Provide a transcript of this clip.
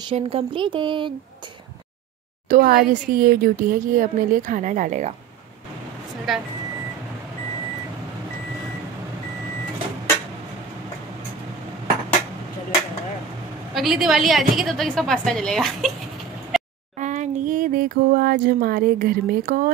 Mission completed. तो आज इसकी ये ड्यूटी है कि ये अपने लिए खाना डालेगा। अगली दिवाली आ जाएगी तब तक इसका पास्ता चलेगा। एंड ये देखो आज हमारे घर में कौन।